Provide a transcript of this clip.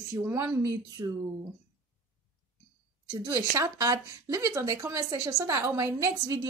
If you want me to do a shout out, leave it on the comment section so that on my next video.